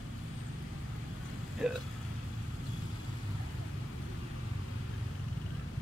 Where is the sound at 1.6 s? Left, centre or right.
Centre.